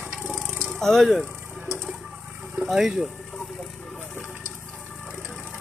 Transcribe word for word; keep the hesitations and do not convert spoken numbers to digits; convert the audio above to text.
હવે જોઈ, અહીં જો.